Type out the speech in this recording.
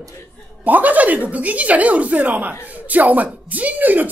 バカじゃねえか、グギギじゃねえよ、うるせえな、お前。違う、お前、人類の。